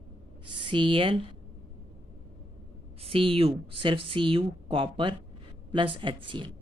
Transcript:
Cl Cu, सिर्फ Cu copper plus HCl।